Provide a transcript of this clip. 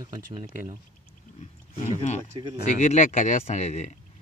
కొంచెం వెనకైనా. సిగిర్లేక చేస్తాను ఇది.